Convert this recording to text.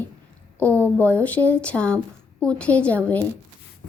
ও বয়সের ছাপ উঠে যাবে।